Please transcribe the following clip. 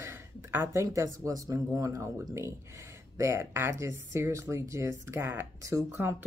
I think that's what's been going on with me, that I just seriously just got too comfortable.